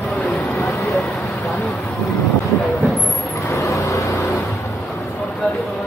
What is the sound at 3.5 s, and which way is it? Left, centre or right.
Vehicle, left.